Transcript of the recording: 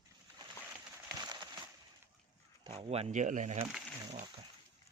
เถาวัลย์เยอะเลยนะครับเอาออกก่อน